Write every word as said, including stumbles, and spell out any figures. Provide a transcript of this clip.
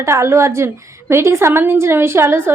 అల్లు అర్జున్. వీటికి సంబంధించిన విషయాలు.